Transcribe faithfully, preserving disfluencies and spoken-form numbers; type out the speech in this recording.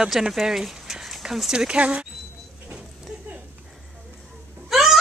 Jenna Berry comes to the camera.